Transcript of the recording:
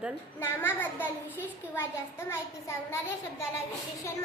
नामाबद्दल विशेष किंवा जास्त माहिती सांगणाऱ्या शब्दाला विशेषण.